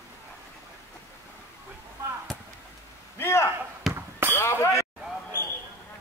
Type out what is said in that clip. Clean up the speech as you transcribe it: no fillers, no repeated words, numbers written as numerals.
Via! Bravo!